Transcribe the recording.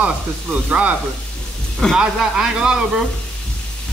Cause it's a little dry, but besides that, I ain't gonna lie though, bro.